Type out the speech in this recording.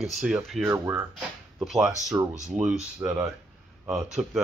You can see up here where the plaster was loose that I took that.